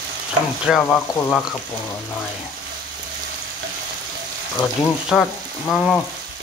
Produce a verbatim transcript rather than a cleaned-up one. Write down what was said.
Samo treba ovako laka polonaj. Prodinstat malo.